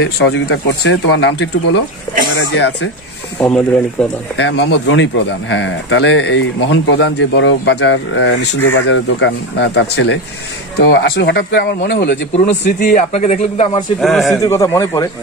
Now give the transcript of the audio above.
সহযোগিতা করছে। তোমার নামটা একটু বলো, ক্যামেরা যে আছে। মোহাম্মদ রনি প্রধান। হ্যাঁ, মোহাম্মদ রনি প্রধান। হ্যাঁ, তাহলে এই মোহন প্রধান যে বড় বাজার, নিঃসন্দেহ বাজারের দোকান, তার ছেলে। তো আসলে হঠাৎ করে আমার মনে হলো যে পুরনো স্মৃতি আপনাকে দেখলে কিন্তু আমার সেই পুরনো স্মৃতির কথা মনে পড়ে।